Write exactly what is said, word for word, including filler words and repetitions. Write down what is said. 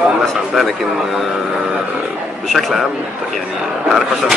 الناس عندها، لكن آه، بشكل عام يعني انت عارف مثلا.